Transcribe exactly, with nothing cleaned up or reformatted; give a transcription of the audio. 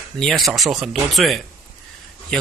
你也少受很多罪。也。